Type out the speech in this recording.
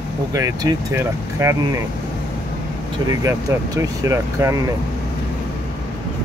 Ugahita uyitera kane, turi gatatu, shyira kane.